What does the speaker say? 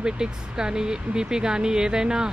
Diabetics కానీ BP కానీ ఏదైనా.